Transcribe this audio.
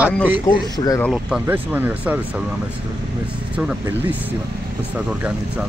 L'anno scorso, che era l'80° anniversario, è stata una manifestazione bellissima che è stata organizzata.